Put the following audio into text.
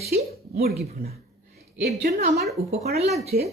দেশি মুরগি ভুনা। এর জন্য আমার উপকরণ লাগছে।